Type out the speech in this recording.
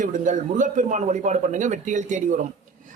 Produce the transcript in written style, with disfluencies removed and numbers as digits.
விடுங்கள். முருகப்பெருமான் வழிபாடு பண்ணுங்க, வெற்றிகள் தேடி வரும்.